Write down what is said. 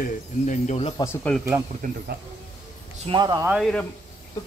இங்கே உள்ள பசுக்களுக்கெல்லாம் கொடுத்துட்டுருக்கா. சுமார் 1000த்துக்கும்.